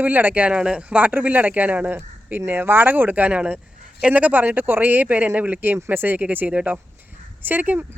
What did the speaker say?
ബില്ലടയ്ക്കാനാണ്, water ബില്ലടയ്ക്കാനാണ്, പിന്നെ വാടക കൊടുക്കാനാണ് എന്നൊക്കെ പറഞ്ഞിട്ട് കുറേ പേര് എന്നെ വിളിക്കുകയും മെസ്സേജ് അയക്കുകയൊക്കെ ചെയ്തു കേട്ടോ. ശരിക്കും.